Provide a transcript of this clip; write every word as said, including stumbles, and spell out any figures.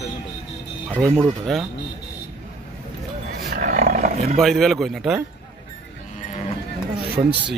అరవై మూడు ఉంటుందా? ఎనభై ఐదు వేలకు పోయిందట ఫ్రెండ్స్.